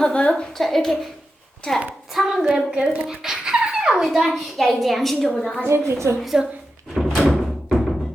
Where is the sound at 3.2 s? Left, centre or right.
Centre.